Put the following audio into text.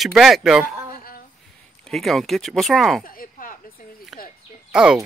You back though. Uh-oh. He gonna get you. What's wrong? It popped as soon as he touched it. Oh.